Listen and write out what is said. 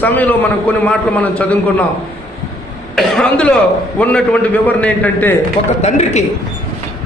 సమయంలో మనం కొన్ని మాటలు మనం చదువుకున్నాం. అందులో ఉన్నటువంటి వివరణ ఏంటంటే, ఒక తండ్రికి